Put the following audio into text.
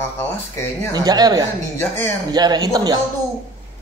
Kelas kayaknya Ninja R ya? Ninja R. Ninja R yang hitam ya? Tuh.